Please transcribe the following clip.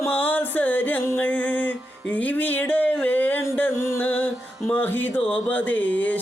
മാത്സര്യങ്ങൾ ഇവിടെ വേണ്ടെന്ന് മഹിതോപദേശങ്ങൾ.